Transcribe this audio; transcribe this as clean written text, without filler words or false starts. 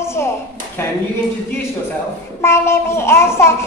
Can you introduce yourself? My name is Elsa.